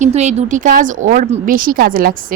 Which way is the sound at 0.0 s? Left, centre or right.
Right.